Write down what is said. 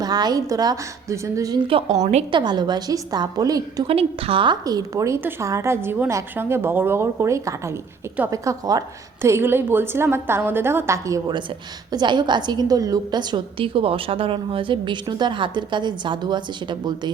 ভাই তোরা দুজন দুজনকে অনেকটা ভালোবাসিস, তা বলে একটুখানি থাক, এরপরেই তো সারাটা জীবন একসঙ্গে বগর বগর করেই কাটাবি, একটু অপেক্ষা কর। তো এগুলোই বলছিলাম, আর তার মধ্যে দেখো তাকিয়ে পড়েছে। তো যাই হোক, আজকে কিন্তু লুকটা সত্যিই খুব অসাধারণ হয়েছে। বিষ্ণুদার হাতের কাজে জাদু আছে সেটা বলতেই।